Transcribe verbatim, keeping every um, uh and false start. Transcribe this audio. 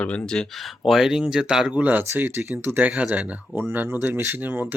পারবেন যে ওয়্যারিং যে তারগুলো আছে এটি কিন্তু দেখা যায় না অন্যান্যদের মেশিনের মধ্যে।